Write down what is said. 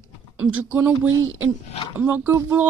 I'm just gonna wait and I'm not gonna vlog.